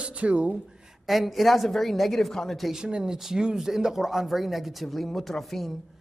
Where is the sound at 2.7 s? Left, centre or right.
Centre.